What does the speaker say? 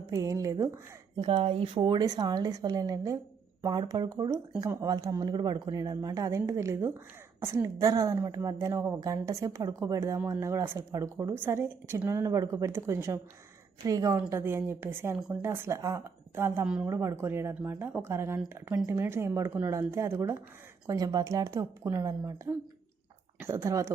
ఏం లేదు. ఇంకా ఈ 4 డేస్ హాలిడేస్ వల్ల ఏంటంటే వాడు పడుకోడు, ఇంకా వాళ్ళ తమ్ముని కూడా పడుకోలేడు అనమాట. అదేంటో తెలీదు, అసలు నిద్ర రాదనమాట. మధ్యాహ్నం ఒక గంట సేపు పడుకోబెడదాము అన్నా కూడా అసలు పడుకోడు. సరే చిన్నోడిని పడుకోబెడితే కొంచెం ఫ్రీగా ఉంటుంది అని చెప్పేసి అనుకుంటే అసలు వాళ్ళ తమ్ముని కూడా పడుకోలేడు అనమాట. ఒక అరగంట 20 మినిట్స్ ఏం పడుకున్నాడు అంతే. అది కూడా కొంచెం బతిలాడితే ఒప్పుకున్నాడు అనమాట. సో తర్వాత.